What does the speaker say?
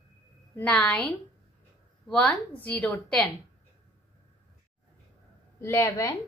9 1 0 10 11.